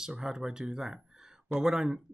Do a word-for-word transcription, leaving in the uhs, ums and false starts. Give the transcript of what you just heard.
So how do I do that? Well, what I